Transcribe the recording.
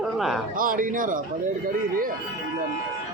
అడిగినారు, 17 అడిగిరి.